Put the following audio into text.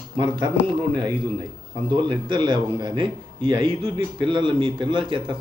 మన ధర్మంలోనే 5 ఉన్నాయి. అందువల్ల నిద్ర లేవంగానే ఈ 5ని మీ పిల్లల చేత.